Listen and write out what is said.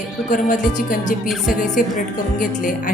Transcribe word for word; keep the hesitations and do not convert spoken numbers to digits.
कुकरमधले चिकनचे पीस सगळे सेपरेट करून घेतले. आणि.